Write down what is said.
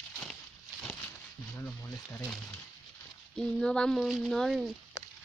Y no lo molestaremos. Y no vamos, no.